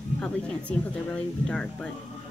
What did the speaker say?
Probably can't see them because they're really dark, but.